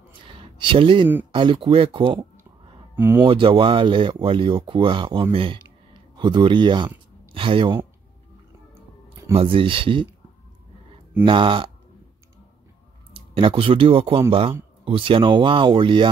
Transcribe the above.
Charlene alikuweko mmoja wale waliokuwa wamehudhuria hayo mazishi, na inakusudiwa kwamba uhusiano wao.